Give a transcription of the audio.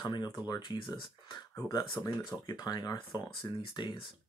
Coming of the Lord Jesus. I hope that's something that's occupying our thoughts in these days.